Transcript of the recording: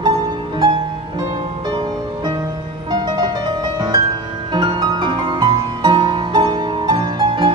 (no speech)